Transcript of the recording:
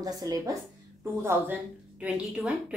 The syllabus 2022 and